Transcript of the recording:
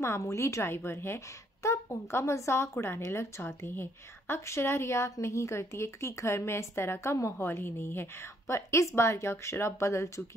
मामूली ड्राइवर हैं, तब उनका मजाक उड़ाने लग जाते हैं। अक्षरा रिएक्ट नहीं करती है क्योंकि घर में इस तरह का माहौल ही नहीं है। पर इस बार की अक्षरा बदल चुकी।